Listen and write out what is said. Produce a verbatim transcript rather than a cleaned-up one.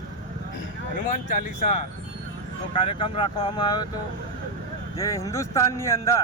હનુમાન ચાલીસાનો કાર્યક્રમ રાખવામાં આવ્યો હતો, જે હિન્દુસ્તાનની અંદર.